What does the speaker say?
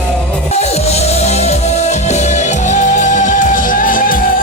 (no speech)